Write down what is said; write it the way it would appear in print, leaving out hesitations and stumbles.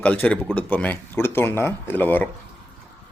Culture இப்போ கொடுப்போமே, கொடுத்தோன்னா இதில் வரும்.